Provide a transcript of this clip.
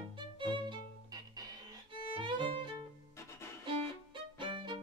(no speech)